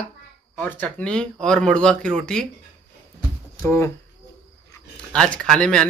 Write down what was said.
और चटनी और मड़ुआ की रोटी। तो आज खाने में आने।